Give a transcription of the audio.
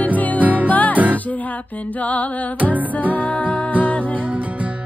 Too much, it happened all of a sudden.